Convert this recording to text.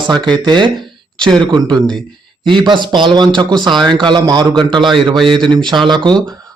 పలాసకైతే చేరుకుంటుంది. ఈ బస్ పాల్వంచకు సాయంకాలం 6:25.